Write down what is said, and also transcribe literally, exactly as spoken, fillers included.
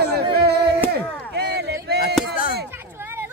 Aquí está.